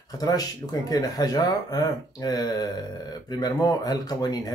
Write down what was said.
خاطراش لو كان كاينه حاجة، premièrement هالقوانين.